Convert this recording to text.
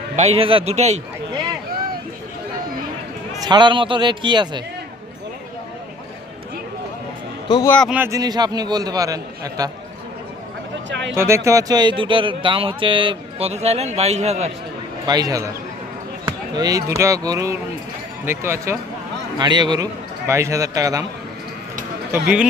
22,000 দুটাই। ছাড়ার মতো রেট কি আছে? তবুও আপনার জিনিস আপনি বলতে পারেন একটা। তো দেখতে পাচ্ছ এই দুটার দাম হচ্ছে কত চাইলেন? 22,000। 22,000। তো এই দুটো গরুর দেখতে পাচ্ছ আড়িয়া গরু, 22,000 টাকা দাম। তো বিভিন্ন।